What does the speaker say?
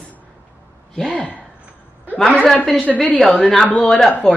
Yeah. Mama's gonna finish the video and then I'll blow it up for